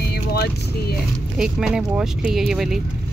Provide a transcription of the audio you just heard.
Watch ली है। एक मैंने वॉच ली है ये वाली।